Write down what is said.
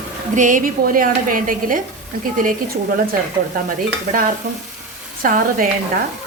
Gravy പോലെയാണ് വേണ്ടെങ്കിൽ നമുക്ക് ഇതിലേക്ക് ചൂടുവെള്ളം ചേർത്ത് കൊടുത്താൽ മതി. ഇവിടെ ആർക്കും ചാറ് വേണ്ട.